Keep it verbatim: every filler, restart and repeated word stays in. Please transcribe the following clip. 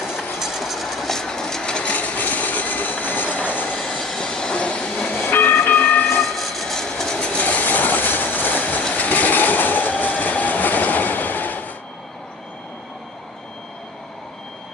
(no speech)